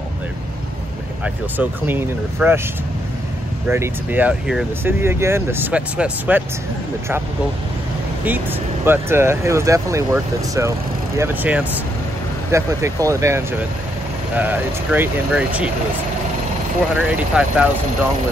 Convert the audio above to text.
I feel so clean and refreshed, ready to be out here in the city again, to sweat, sweat, sweat in the tropical heat. But it was definitely worth it. So if you have a chance, definitely take full advantage of it. It's great and very cheap. It was 485,000 dong.